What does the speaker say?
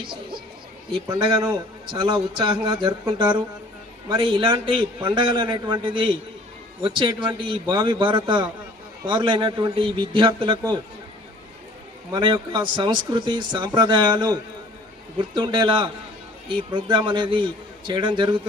ఈ పండగను చాలా ఉత్సాహంగా జరుపుకుంటారు. మరి ఇలాంటి పండగలు అనేటువంటిది వచ్చేటువంటి ఈ భావి భారత పౌరులైనటువంటి ఈ విద్యార్థులకు మన యొక్క సంస్కృతి సాంప్రదాయాలు గుర్తుండేలా ఈ ప్రోగ్రాం అనేది చేయడం జరుగుతుంది.